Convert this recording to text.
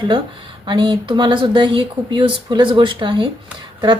आणि तुम्हालासुद्धा ही खूप युजफुलच गोष्ट आहे. तर.